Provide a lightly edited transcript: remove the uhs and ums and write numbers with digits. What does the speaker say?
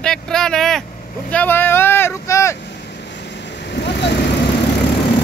Tractor ने। रुक जा भाई, ओए रुक।